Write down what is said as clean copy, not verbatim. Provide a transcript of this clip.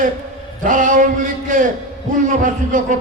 যারা আওয়ামী লীগকে পুনর্বাসিত।